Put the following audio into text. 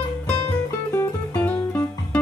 (no speech)